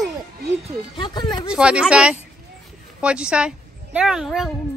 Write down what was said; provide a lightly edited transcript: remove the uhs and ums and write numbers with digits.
YouTube. How come every So what'd you say? What'd you say? They're on real.